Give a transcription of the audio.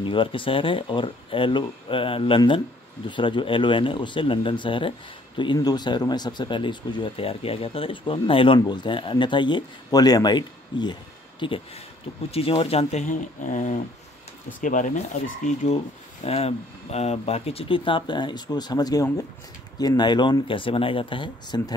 New York शहर है, और लंदन, दूसरा जो LON है उससे लंदन शहर है। तो इन दो शहरों में सबसे पहले इसको जो है तैयार किया गया था, इसको हम नायलॉन बोलते हैं, अन्यथा ये पॉलीएमाइड ये है। ठीक है, तो कुछ चीज़ें और जानते हैं इसके बारे में। अब इसकी जो बाकी चीज़ तो इतना आप इसको समझ गए होंगे कि नायलॉन कैसे बनाया जाता है,